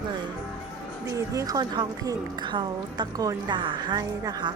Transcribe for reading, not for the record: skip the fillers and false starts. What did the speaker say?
เลย ดีที่คนท้องถิ่นเขาตะโกนด่าให้นะคะ